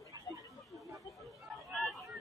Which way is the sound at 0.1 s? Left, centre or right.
Right.